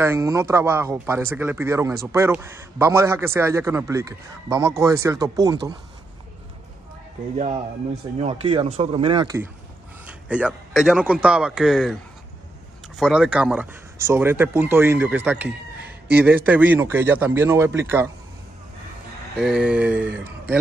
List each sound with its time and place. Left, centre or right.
0.0 s a man's voice: centre
8.2 s a man's voice: right
19.3 s a man's voice: centre